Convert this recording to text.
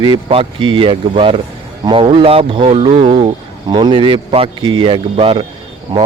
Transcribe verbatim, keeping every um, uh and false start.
পাখি একবার মৌলা ভোলো, মনের পাখি একবার।